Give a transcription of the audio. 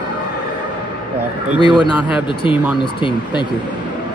We would not have the team on this team. Thank you.